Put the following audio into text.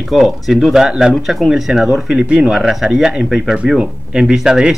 Sin duda, la lucha con el senador filipino arrasaría en pay-per-view. En vista de